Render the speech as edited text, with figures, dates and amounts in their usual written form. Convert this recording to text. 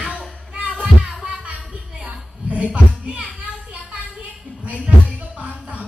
กล้าว่าปางทิพย์เลยเหรอ ไอ้ปางทิพย์ เนี่ยเงาเสียงปางทิพย์ ไผ่หน้าก็ปางสาม